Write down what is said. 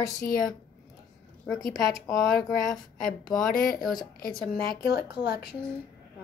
Garcia rookie patch autograph. I bought it. It's Immaculate Collection.